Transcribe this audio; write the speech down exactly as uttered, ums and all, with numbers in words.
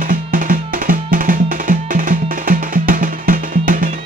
(no speech)